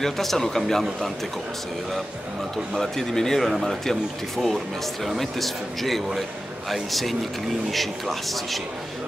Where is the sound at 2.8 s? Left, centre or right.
Centre.